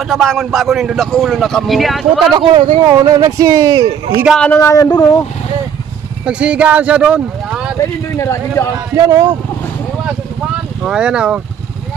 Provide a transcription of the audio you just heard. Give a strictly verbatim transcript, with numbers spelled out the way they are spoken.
Tabangon bago nindo dakulo na kamo. Puta dakulo, tingnan mo, nagsihigaan na nga yan doon oh. Nagsihigaan siya doon. Ah, dali doon na radyo dyan. Yan oh. Oh, ayan na oh.